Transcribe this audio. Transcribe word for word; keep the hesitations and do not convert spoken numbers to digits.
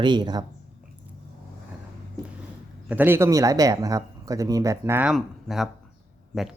รี่นะครับ แบตเตอรี่ก็มีหลายแบบนะครับ ก็จะมีแบตน้ำนะครับ แบต